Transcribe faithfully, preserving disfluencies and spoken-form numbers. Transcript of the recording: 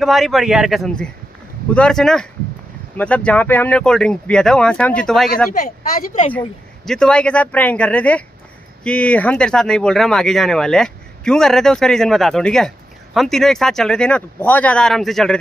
भारी पड़ गया यार कसम से। उधर से ना, मतलब जहाँ पे हमने कोल्ड ड्रिंक पिया था वहाँ से हम जीतू भाई के साथ आज ही प्रैंक हो गया। जीतू भाई के साथ प्रैंक कर रहे थे कि हम तेरे साथ नहीं बोल रहे, हम आगे जाने वाले हैं। क्यों कर रहे थे उसका रीज़न बताता हूँ, ठीक है। हम तीनों एक साथ चल रहे थे ना, तो बहुत ज़्यादा आराम से चल रहे थे।